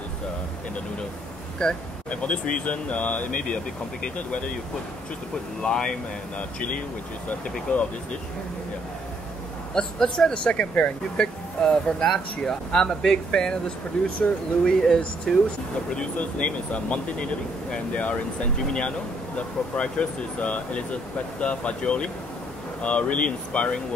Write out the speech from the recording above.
In the noodles. Okay. And for this reason, it may be a bit complicated whether you choose to put lime and chili, which is typical of this dish. Yeah. Let's try the second pairing. You picked Vernaccia. I'm a big fan of this producer. Louis is too. The producer's name is Montinitaly, and they are in San Gimignano. The proprietress is Elisabetta Fagioli. Really inspiring.